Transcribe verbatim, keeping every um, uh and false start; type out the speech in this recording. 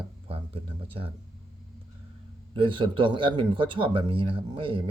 ความเป็นธรรมชาติ โดยส่วนตัวของแอดมินก็ชอบแบบนี้นะครับ ไม่